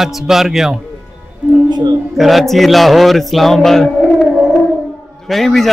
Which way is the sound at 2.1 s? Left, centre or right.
Centre.